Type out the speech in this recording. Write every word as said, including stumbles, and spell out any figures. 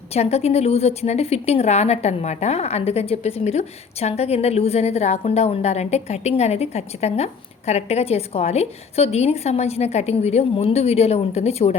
చంక కింద లూజ్ వచ్చిందంటే ఫిట్టింగ్ రానట్టు అనమాట. అందుకని చెప్పేసి మీరు చంక కింద లూజ్ అనేది రాకుండా ఉండాలంటే కటింగ్ అనేది ఖచ్చితంగా కరెక్ట్గా చేసుకోవాలి. సో దీనికి సంబంధించిన కటింగ్ వీడియో ముందు వీడియోలో ఉంటుంది, చూడండి.